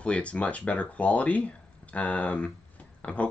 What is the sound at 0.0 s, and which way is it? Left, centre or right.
Speech, left.